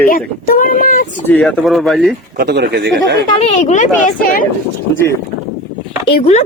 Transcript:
এত বড় মাছ! জি, এত বড় বাইলি। কত করে কেজি? যখন তাহলে এগুলো পেয়েছেন? জি। এগুলো।